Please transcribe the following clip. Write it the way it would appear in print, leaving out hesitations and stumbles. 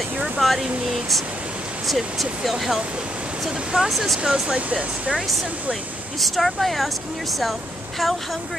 Your body needs to feel healthy. So the process goes like this. Very simply, you start by asking yourself, how hungry